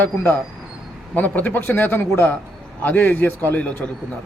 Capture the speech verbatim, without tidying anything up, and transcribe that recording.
కాకుండా మన ప్రతిపక్ష నేతను కూడా అదే ఏజిఎస్ కాలేజీలో చదువుకున్నారు.